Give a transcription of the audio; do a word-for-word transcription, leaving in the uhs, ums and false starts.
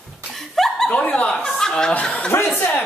Goldilocks. Uh, Princess.